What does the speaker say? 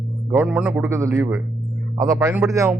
கவர்மெண்ட்டும் கொடுக்குது லீவு. அதை பயன்படுத்தி அவன்.